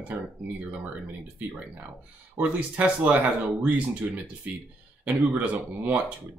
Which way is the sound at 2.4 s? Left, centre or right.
Centre.